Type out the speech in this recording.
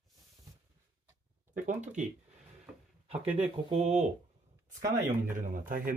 で、この時、ハケでここをつかないように塗るのが大変。